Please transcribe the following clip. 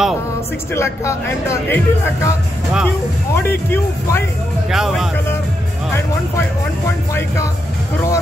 60 lakh का and 80 lakh का Audi Q5 क्या बात। Colour and 1.5 का crore.